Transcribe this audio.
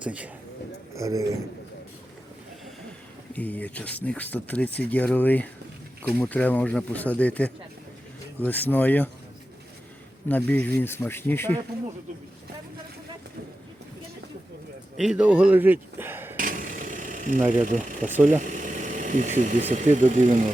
Гривень. І є часник 130 яровий. Кому треба, можна посадити весною. На більш він смачніший. І довго лежить. На ряду фасоля від 60 до 90.